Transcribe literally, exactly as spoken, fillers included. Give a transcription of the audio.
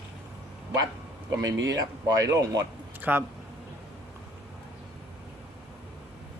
วัดก็ไม่มีนะปล่อยโล่งหมด ครับ